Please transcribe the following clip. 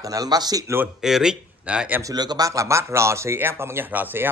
Là bát xịn luôn, Eric. Đấy, em xin lỗi các bác là bát RCF các bác nhá, RCF.